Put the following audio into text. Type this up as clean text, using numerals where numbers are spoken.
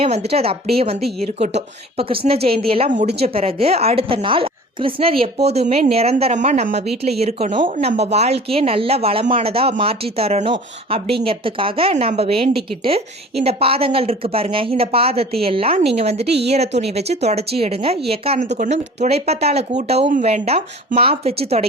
வந்துட்டு அது அப்படியே வந்து இருக்கட்டும். இப்போ கிருஷ்ண ஜெயந்தியெல்லாம் முடிஞ்ச பிறகு அடுத்த நாள் கிருஷ்ணர் எப்போதுமே நிரந்தரமாக நம்ம வீட்டில் இருக்கணும், நம்ம வாழ்க்கையை நல்ல வளமானதாக மாற்றி தரணும் அப்படிங்கிறதுக்காக நம்ம வேண்டிக்கிட்டு இந்த பாதங்கள் இருக்குது பாருங்கள், இந்த பாதத்தை எல்லாம் நீங்கள் வந்துட்டு ஈர துணி வச்சு தொடச்சி எடுங்க. எக்காரணத்து கொண்டும் துடைப்பத்தால் கூட்டவும் வேண்டாம், மாப் வச்சு.